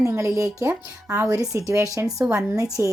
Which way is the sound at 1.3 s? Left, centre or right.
Right.